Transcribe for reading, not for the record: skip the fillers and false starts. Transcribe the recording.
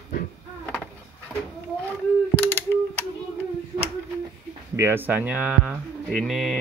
Biasanya ini.